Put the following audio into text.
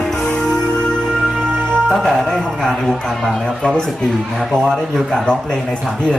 ตั้งแต่ได้ทำงานในวงการมานะครับก็รู้สึกดีนะครับเพราะว่าได้มีโอกาสร้องเพลงในสถานที่